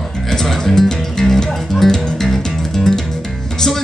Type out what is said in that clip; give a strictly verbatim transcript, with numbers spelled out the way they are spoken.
That's what I said. So.